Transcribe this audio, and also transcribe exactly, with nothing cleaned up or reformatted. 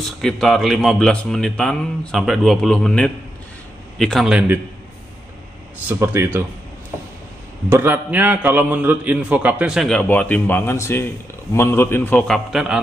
Sekitar lima belas menitan sampai dua puluh menit ikan landed. Seperti itu. Beratnya kalau menurut info kapten, saya nggak bawa timbangan sih. Menurut info kapten.